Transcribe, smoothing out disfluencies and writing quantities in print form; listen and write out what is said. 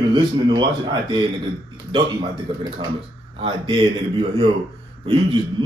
Listening and watching, I dare nigga, don't eat my dick up in the comments. I dare nigga be like, yo, but you just.